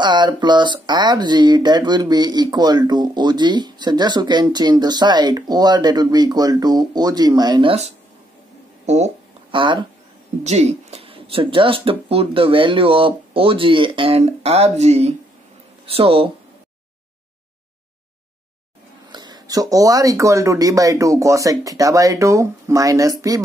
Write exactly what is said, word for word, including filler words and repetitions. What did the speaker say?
R plus R G, that will be equal to O G. So just you can change the side, O R that will be equal to O G minus O R G. So just put the value of O G and R G. So, so O R equal to D by two cosec theta by two minus P.